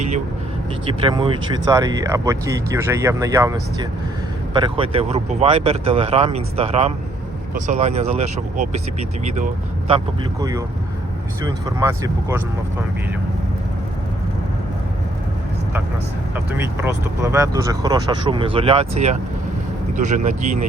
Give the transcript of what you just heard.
Які прямують в Швейцарії, або ті, які вже є в наявності. Переходьте в групу Viber, Telegram, Instagram. Посилання залишу в описі під відео. Там публікую всю інформацію по кожному автомобілю. Так, у нас автомобіль просто пливе, дуже хороша шумоізоляція, дуже надійний.